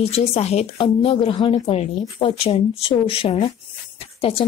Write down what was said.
Stages आहेत अन्नग्रहण करणे, पचन, शोषण. त्याच्या.